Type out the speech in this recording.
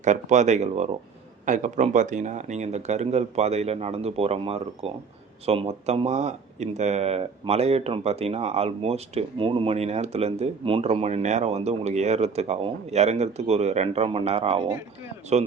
கற்பாதைகள் வரும். அதுக்கப்புறம் பார்த்தீங்கன்னா நீங்கள் இந்த கருங்கல் பாதையில் நடந்து போகிற மாதிரி இருக்கும். ஸோ மொத்தமாக இந்த மலையேற்றம் பார்த்தீங்கன்னா ஆல்மோஸ்ட் 3 மணி நேரத்துலேருந்து 3.5 மணி நேரம் வந்து உங்களுக்கு ஏறுறதுக்காகவும், இறங்குறதுக்கு ஒரு 2.5 மணி நேரம் ஆகும். ஸோ.